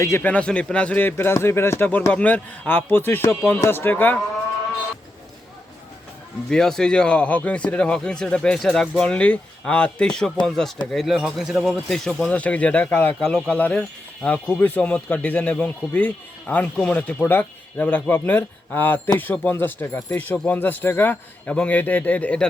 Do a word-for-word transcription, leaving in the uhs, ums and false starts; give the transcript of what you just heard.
এই যে Panasonic, Panasonic, এই প্যানাসোনিক প্রাইসটা পড়বে আপনার পঁচিশশো পঞ্চাশ টাকা। বিয়াস, এই যে হকিংস, এটা হকিংস, এটা প্রাইসটা রাখবো অনলি তেইশশো পঞ্চাশ টাকা। এগুলো হকিংস এটা পাবো তেইশশো পঞ্চাশ টাকা, যেটা কালো কালারের, খুবই চমৎকার ডিজাইন এবং খুবই আনকমন একটি প্রোডাক্ট। এটা রাখবো আপনার তেইশশো পঞ্চাশ টাকা, তেইশশো পঞ্চাশ টাকা। এবং এটা এটা এটা।